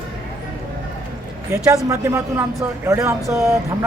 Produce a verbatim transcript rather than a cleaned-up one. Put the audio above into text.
याच्याच माध्यमातून आमचं एवढं आमचं धामणा.